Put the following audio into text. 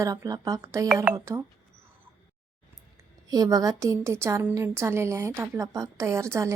तर आपला पाक तयार होतो. हे बघा, 3 ते 4 मिनिट झालेले आहेत, आपला पाक तयार झालेला.